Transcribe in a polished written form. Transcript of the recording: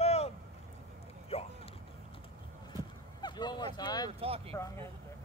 Do one more time. Talking.